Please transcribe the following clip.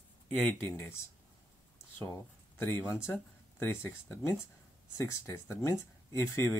18 days. So 3 ones 3 6, that means 6 days. That means if you